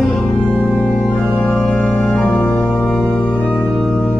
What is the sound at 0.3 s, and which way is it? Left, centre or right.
Music, left.